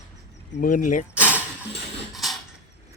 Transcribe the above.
หมื่นเหล็ก